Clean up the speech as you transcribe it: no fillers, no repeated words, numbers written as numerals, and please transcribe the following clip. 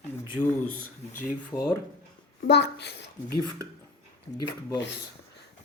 Juice. G for box. Gift, gift box.